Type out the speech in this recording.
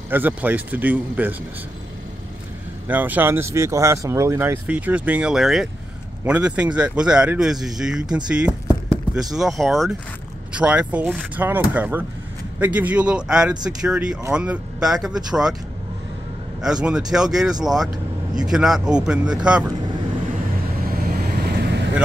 As a place to do business. Now, Sean, this vehicle has some really nice features being a Lariat. One of the things that was added is, as you can see, this is a hard trifold tonneau cover that gives you a little added security on the back of the truck, as when the tailgate is locked, you cannot open the cover. It